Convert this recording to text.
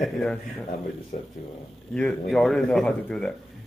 Yeah. I might just have to You already know how to do that.